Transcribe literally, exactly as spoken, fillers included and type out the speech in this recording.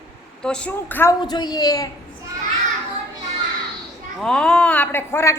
તો શું ખાવું જોઈએ? હા, આપણે ખોરાક.